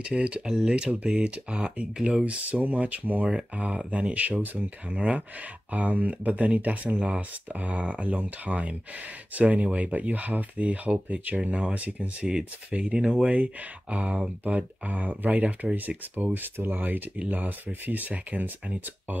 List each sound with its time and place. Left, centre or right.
0.0 s speech: right
12.3 s speech: centre
13.3 s speech: right